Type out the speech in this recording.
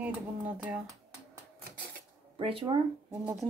Neydi bunun adı ya? Bridgeworm? Bunun adı